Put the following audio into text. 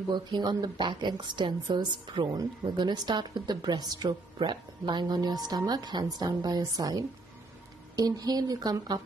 Working on the back extensors prone. We're going to start with the breaststroke prep, lying on your stomach, hands down by your side. Inhale, you come up.